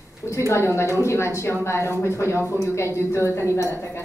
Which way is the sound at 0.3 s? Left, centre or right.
Left.